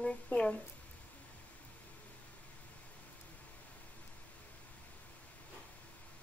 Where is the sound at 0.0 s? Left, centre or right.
Left.